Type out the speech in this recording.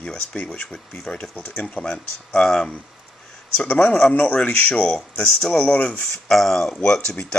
USB, which would be very difficult to implement. So at the moment, I'm not really sure. There's still a lot of work to be done.